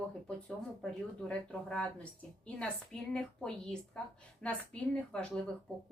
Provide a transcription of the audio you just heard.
По цьому періоду ретроградності і на спільних поїздках, на спільних важливих покупках.